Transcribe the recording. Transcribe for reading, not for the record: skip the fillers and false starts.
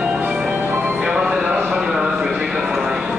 4番線の閉まります。ご注意ください。